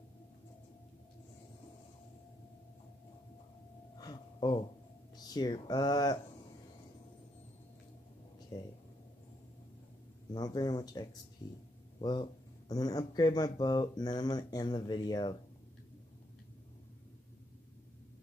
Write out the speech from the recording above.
Oh, here, okay. Not very much XP. Well, I'm going to upgrade my boat, and then I'm going to end the video.